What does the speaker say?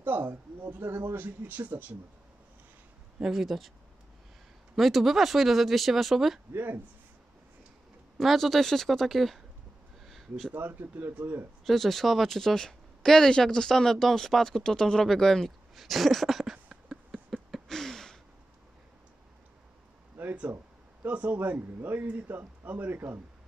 Tak, no tutaj możesz i 300 trzymać. Jak widać. No i tu by weszło, ile ze 200 weszłoby? Więc. No ale tutaj wszystko takie, Wystarczy tyle co jest. że coś schować czy coś. Kiedyś jak dostanę dom w spadku, to tam zrobię gołębnik. No i co? To są Węgry, no i widzi ta Amerykany.